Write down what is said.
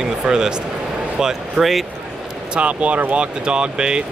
The furthest. But great topwater walk the dog bait.